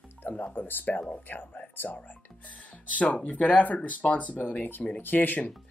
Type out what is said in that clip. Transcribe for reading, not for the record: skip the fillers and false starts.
I'm not going to spell on camera, it's all right. So you've got effort, responsibility, and communication.